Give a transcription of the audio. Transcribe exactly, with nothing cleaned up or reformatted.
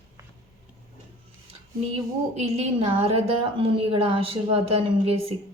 ನೀವು ಇಲ್ಲಿ ನಾರದ ಮುನಿಗಳ ಆಶೀರ್ವಾದ ನಿಮಗೆ ಸಿಕ್.